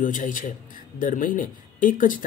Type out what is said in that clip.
યોજાય છે. દર મહિને એક જ.